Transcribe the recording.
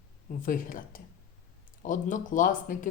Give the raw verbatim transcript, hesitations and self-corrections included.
Виграти. Однокласники.